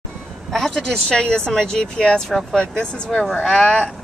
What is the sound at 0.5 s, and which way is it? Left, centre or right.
A woman's voice, centre.